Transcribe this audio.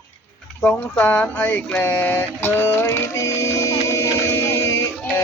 สงสารไอ้แกล่เคยดี